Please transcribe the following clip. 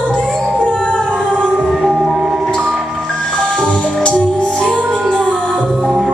And round. Do you feel me now?